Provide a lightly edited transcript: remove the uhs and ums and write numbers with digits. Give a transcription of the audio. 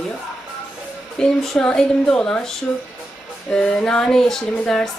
Benim şu an elimde olan şu nane yeşili mi dersiniz?